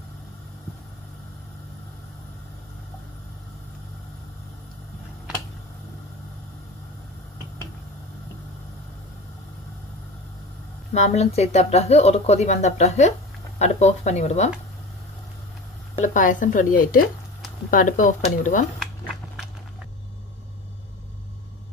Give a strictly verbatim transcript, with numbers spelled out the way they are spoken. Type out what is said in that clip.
மாம்பழம் சேர்த்த பிறகு ஒரு கொதி வந்த பிறகு அடுப்பை ஆஃப் பண்ணி விடுவோம். பாயசம் ரெடி ஆயிட்டு இப்போ அடுப்பை ஆஃப் பண்ணி விடுவோம்.